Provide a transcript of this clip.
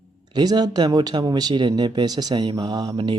လေးစားတန်ဖိုးထားမှုမရှိတဲ့နယ်ပယ်ဆက်ဆံရေးမှာမနေ။